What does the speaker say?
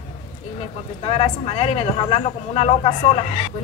Y me contestaba de esa manera y me dejó hablando como una loca sola. Pues.